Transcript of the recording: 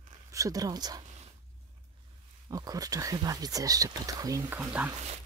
Przy drodze. O kurczę, chyba widzę jeszcze pod choinką tam.